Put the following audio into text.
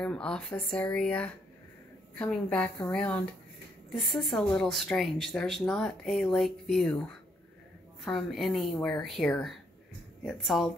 Office area. Coming back around, this is a little strange. There's not a lake view from anywhere here. It's all